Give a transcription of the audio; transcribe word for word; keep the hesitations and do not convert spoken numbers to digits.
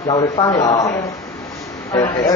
遊歷翻嚟。啊。